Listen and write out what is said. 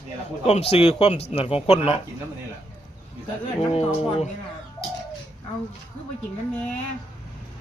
ความซื่อความนั่นของคนเนาะ กินน้ำมันนี่แหละ ก็เอื้อนน้ำเขาก่อนนี่ล่ะ เอาคือไปกินน้ำแม่